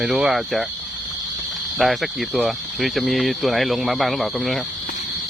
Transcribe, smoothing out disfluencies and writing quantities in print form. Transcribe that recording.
ไม่รู้ว่าจะ ได้สักกี่ตัวหรือจะมีตัวไหนลงมาบ้างหรือเปล่าก็ไม่รู้ครับ